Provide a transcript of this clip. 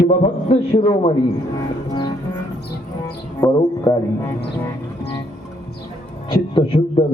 शिवभक्त शिरोमणी, परोपकारी, चित्तशुद्ध.